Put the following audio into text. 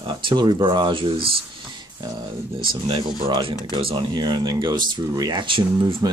Artillery barrages. There's some naval barraging that goes on here and then goes through reaction movement.